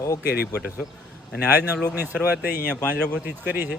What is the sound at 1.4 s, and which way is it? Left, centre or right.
Speech, right.